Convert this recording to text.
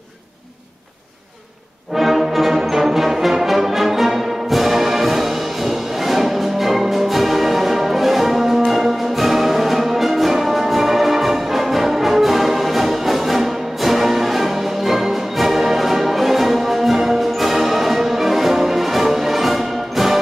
(no speech)